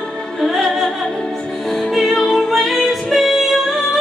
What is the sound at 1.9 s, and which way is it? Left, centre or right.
Music, centre.